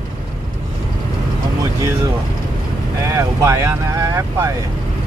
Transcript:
Como diz o baiano, é pai.